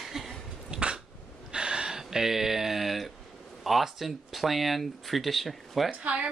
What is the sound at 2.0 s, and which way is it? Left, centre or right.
Speech, centre.